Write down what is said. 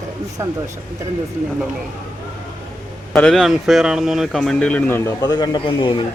സന്തോഷം, ഇത്രയും ദിവസം നിന്നില്ലേ. പലരും അൺഫെയർ ആണെന്ന് പറഞ്ഞ കമന്റുകൾ ഇടുന്നുണ്ട്. അപ്പോൾ അത് കണ്ടപ്പോൾ എന്ത് തോന്നി?